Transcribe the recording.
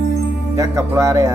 Các cặp loa đây ạ.